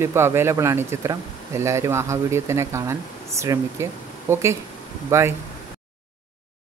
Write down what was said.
ഇപ്പോൾ അവൈലബിൾ ആണ് ഈ ചിത്രം. എല്ലാവരും ആഹാ വീഡിയോ തന്നെ കാണാൻ ശ്രമിക്കുക. Okay, bye.